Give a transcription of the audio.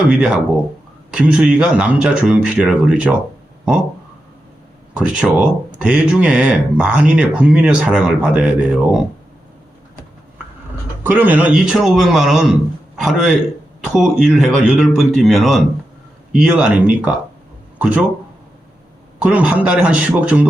위대하고 김수희가 남자 조용필이라 그러죠. 어? 그렇죠. 대중의 만인의 국민의 사랑을 받아야 돼요. 그러면은 2,500만 원 하루에 토 1회가 8번 뛰면은 2억 아닙니까? 그죠? 그럼 한 달에 한 10억 정도.